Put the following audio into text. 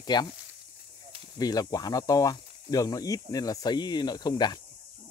Kém. Vì là quả nó to, đường nó ít nên là sấy nó không đạt.